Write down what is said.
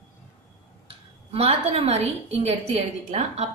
மாத்தின மாதிரி இங்க எடுத்து எழுதிக்கலாம்.